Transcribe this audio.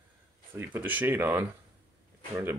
So you put the shade on, it turns it